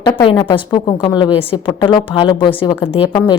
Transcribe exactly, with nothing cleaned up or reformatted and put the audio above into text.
పుట్ట పైన పసుపు కుంకుమలు వేసి పుట్టలో పాలు పోసి ఒక దీపం.